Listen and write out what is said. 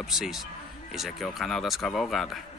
Pra vocês. Esse aqui é o canal das cavalgadas.